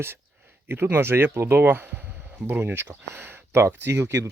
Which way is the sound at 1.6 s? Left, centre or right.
Right.